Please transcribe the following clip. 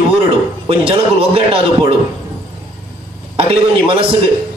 ಊರುಡು ಒಂಜಿ ಜನಕುಲು ಒಗ್ಗಟ್ಟಾದು ಪೋಡು, ಅಕ್ಲಿಗೊಂಜಿ ಮನಸ್ಸಿಗೆ.